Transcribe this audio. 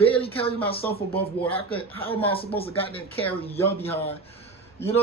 Barely carry myself above water. How am I supposed to goddamn carry your behind? You know